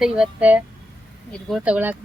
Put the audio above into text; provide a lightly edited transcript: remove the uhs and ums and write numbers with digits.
ಇವತ್ತ ಇರ್ಗಳು ತಗೊಳಕ್.